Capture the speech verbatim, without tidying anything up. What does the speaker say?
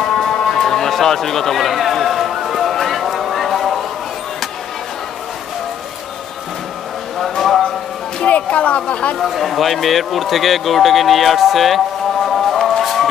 আমরা সরাসরি কথা বলেন। ভাই মেহেরপুর থেকে গরুটাকে নিয়ে আসছে।